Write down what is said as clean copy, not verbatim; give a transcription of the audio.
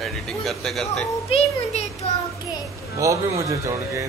Editing करते करते। वो भी मुझे छोड़ के। वो भी मुझे छोड़ के।